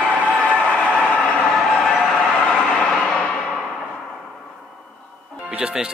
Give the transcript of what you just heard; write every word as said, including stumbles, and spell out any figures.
We just finished.